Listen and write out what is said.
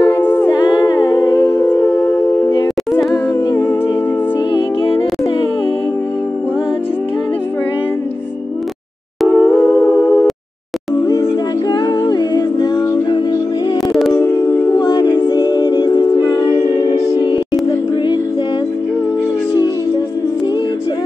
Side. There is something didn't see, can I say? What is kind of friends? Who is that girl is now little, little? What is it? Is it mine? She's a princess. She doesn't see.